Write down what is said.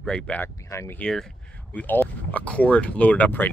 Right back behind me here. We all a cord loaded up right.